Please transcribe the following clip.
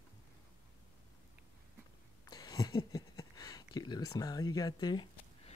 Cute little smile you got there.